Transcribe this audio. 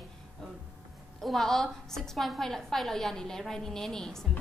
ဟို overall 6.5 5လောက်ရနေလဲ writing နဲ့နေအဆင်မ